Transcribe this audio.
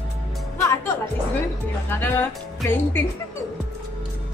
No, I thought like it's going to be another playing thing.